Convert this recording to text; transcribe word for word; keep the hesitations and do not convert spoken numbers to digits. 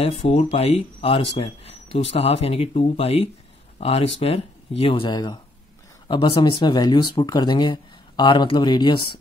है four pi are square, तो उसका हाफ यानी कि to pi are square ये हो जाएगा। अब बस हम इसमें वैल्यूज पुट कर देंगे। आर मतलब रेडियस।